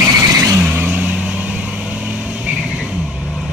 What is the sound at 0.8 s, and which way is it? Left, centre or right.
Vehicle, right.